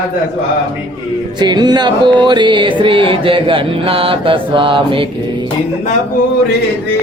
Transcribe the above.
స్వామికి. చిన్నపూరి శ్రీ జగన్నాథ స్వామికి. చిన్నపూరి శ్రీ.